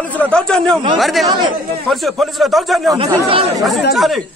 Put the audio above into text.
పోలీసుల దౌర్జన్యం, పోలీసుల దౌర్జన్యం నశించాలి.